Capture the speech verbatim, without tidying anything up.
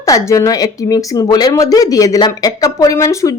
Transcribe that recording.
তার জন্য একটি মিক্সিং বোলের মধ্যে দিয়ে দিলাম এক কাপ পরিমাণ সুজি।